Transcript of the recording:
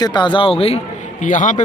से ताज़ा हो गई। यहाँ पे।